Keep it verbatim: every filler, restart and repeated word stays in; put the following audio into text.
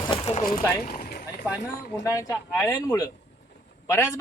संसर्ग होत आहे आणि पानं गुंडाळण्याच्या आळ्यांमुळं बऱ्याच.